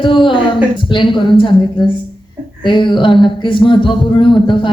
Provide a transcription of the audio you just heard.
तू explain करून सांगितलंस ते नक्कीच महत्त्वपूर्ण होतं फार.